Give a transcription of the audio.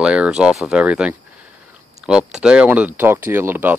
Layers off of everything. Well, today I wanted to talk to you a little about